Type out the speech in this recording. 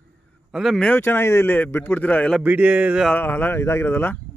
ಅಂದರೆ ಮೇವು ಚೆನ್ನಾಗಿದೆ ಇಲ್ಲಿ, ಬಿಟ್ಬಿಡ್ತೀರಾ ಎಲ್ಲ BDA ಇದಾಗಿರೋದಲ್ಲ.